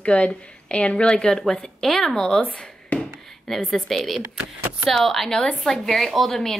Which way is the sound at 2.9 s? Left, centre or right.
Left.